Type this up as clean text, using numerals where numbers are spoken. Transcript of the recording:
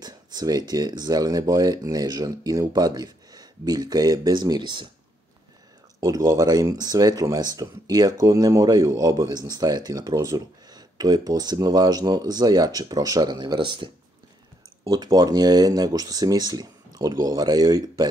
Cvet je zelene boje, nežan i neupadljiv. Biljka je bez mirisa. Odgovara im svetlo mesto, iako ne moraju obavezno stajati na prozoru. To je posebno važno za jače prošarane vrste. Otpornija je nego što se misli. Odgovara joj